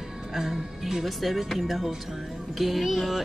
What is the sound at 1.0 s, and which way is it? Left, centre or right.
Speech, centre.